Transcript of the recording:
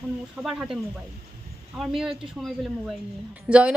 এখন সবার হাতে মোবাইল। আমার মেয়েও একটু সময় পেলে মোবাইল নিয়ে।